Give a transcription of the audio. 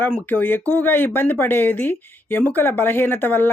ముఖ్యం. ఎక్కువగా ఇబ్బంది పడేది ఎముకల బలహీనత వల్ల.